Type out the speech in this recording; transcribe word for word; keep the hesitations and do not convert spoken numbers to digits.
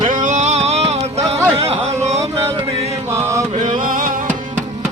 ભેળા, તમે હાલો મેલડીમાં ભેળા.